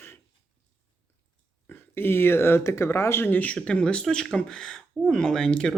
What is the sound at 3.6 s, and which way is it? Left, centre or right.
Speech, centre.